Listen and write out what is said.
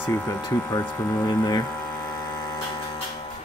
See, we've got 2 parts per million there.